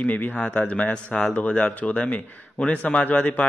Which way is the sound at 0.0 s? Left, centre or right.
Left.